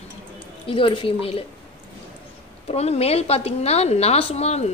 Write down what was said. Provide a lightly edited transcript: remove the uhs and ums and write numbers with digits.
இது ஒரு ஃபீமேலு. அப்புறம் வந்து மேல் பார்த்தீங்கன்னா நான் சும்மா